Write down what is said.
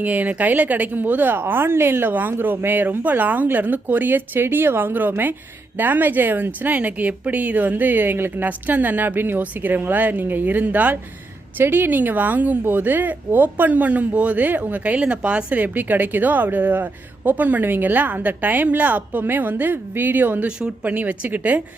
நீங்கள் எனக்கு கையில் கிடைக்கும்போது ஆன்லைனில் வாங்குகிறோமே, ரொம்ப லாங்கில் இருந்து கொரியர் செடியை வாங்குகிறோமே, டேமேஜ் ஆகி வந்துச்சுன்னா எனக்கு எப்படி இது வந்து எங்களுக்கு நஷ்டம் தானே அப்படின்னு யோசிக்கிறவங்களா நீங்கள் இருந்தால், செடியை நீங்கள் வாங்கும்போது ஓப்பன் பண்ணும்போது உங்கள் கையில் இந்த பார்சல் எப்படி கிடைக்குதோ அப்படி ஓப்பன் பண்ணுவீங்கல்ல, அந்த டைமில் அப்போவுமே வந்து வீடியோ வந்து ஷூட் பண்ணி வச்சுக்கிட்டு.